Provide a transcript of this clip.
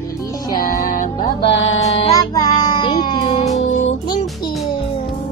Alicia, bye-bye. Bye-bye. Thank you. Thank you.